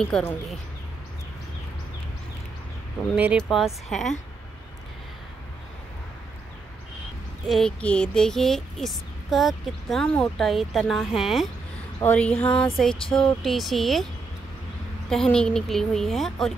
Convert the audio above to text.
करूँगी। तो मेरे पास है एक, ये देखिए इसका कितना मोटा ये तना है और यहाँ से छोटी सी ये टहनी निकली हुई है और।